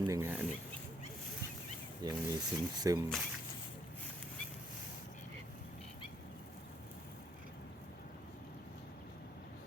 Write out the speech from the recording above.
หนึ่งฮะนี่ ยังมีซึมซึม